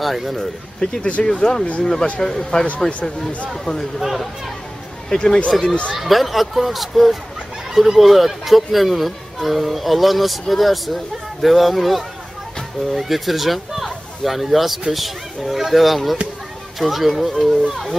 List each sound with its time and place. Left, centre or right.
0.0 s speech: centre
0.8 s speech: left
2.9 s speech: left
4.0 s speech: centre
5.1 s speech: centre
5.5 s speech: centre